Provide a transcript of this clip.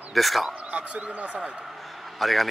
ですか。アクセルで回さないと。あれがね。